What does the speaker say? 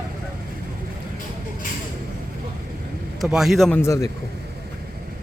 تباہی دا منظر دیکھو۔